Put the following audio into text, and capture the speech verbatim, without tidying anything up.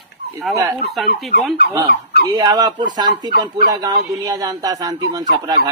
आवापुर शांति one. हाँ, ये आवापुर शांति one पूरा गांव दुनिया जानता है, शांति वन छपरा घाट।